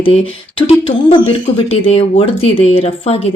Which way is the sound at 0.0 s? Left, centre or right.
Left.